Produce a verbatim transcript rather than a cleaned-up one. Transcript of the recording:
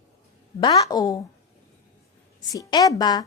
Bao. Si Eba.